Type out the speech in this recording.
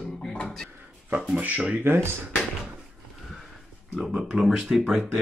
In fact, I'm gonna show you guys. A little bit of plumber's tape right there.